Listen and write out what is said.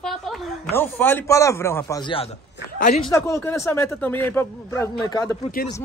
Não fale palavrão, rapaziada. A gente tá colocando essa meta também aí pra molecada, porque eles,